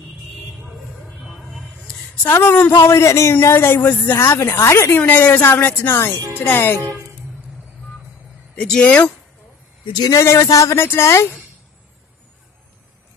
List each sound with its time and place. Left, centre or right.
0.7 s vehicle: centre
1.2 s a sound: centre
2.4 s a woman's voice: left
2.8 s a man's voice: left
3.4 s a woman's voice: left
4.2 s speech: left
4.5 s a man's voice: left
5.0 s a woman's voice: left
8.5 s speech: centre
10.2 s a man's voice: left
10.5 s speech: left
10.8 s a man's voice: left